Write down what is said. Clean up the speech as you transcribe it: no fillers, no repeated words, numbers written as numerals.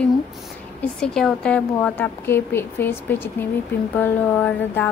हूँ। इससे क्या होता है, बहुत आपके फेस पे जितने भी पिंपल और दाग।